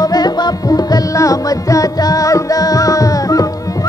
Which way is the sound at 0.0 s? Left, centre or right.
Left.